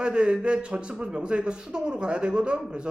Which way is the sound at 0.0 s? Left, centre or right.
Centre.